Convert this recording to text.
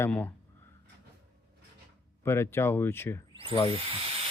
Перетягуючи клавішу.